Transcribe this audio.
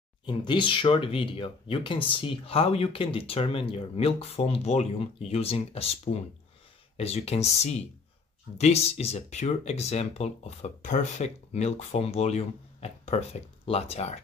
In this short video, you can see how you can determine your milk foam volume using a spoon. As you can see, this is a pure example of a perfect milk foam volume and perfect latte art.